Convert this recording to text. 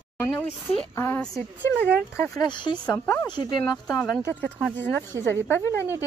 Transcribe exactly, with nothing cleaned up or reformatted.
On a aussi euh, ces petits modèles très flashy, sympas. J B Martin vingt-quatre quatre-vingt-dix-neuf, je les avais pas vus l'année dernière.